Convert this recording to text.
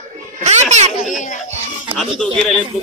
आता तो गिरे.